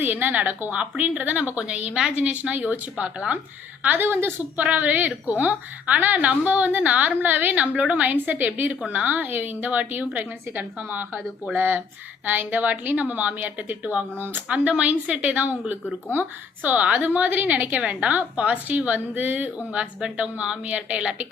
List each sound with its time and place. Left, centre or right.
0.0 s a woman's voice: right; by 2.1 s centre
2.1 s a woman's voice: right
3.8 s a woman's voice: right
4.5 s a woman's voice: right
8.1 s a woman's voice: right
16.6 s a woman's voice: right
19.7 s a woman's voice: right